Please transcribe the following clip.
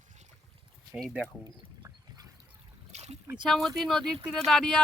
এই দেখো, ইছামতি নদীর তীরে দাঁড়িয়ে।